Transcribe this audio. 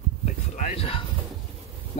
Wait for Liza.